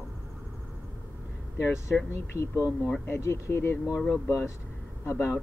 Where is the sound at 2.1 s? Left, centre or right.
Left.